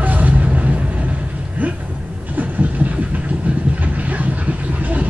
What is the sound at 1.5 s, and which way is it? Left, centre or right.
Vehicle, right.